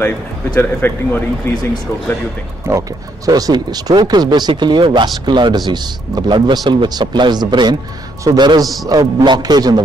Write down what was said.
Life which are affecting or increasing stroke that you think? Okay. So see, stroke is basically a vascular disease, the blood vessel which supplies the brain. So there is a blockage in the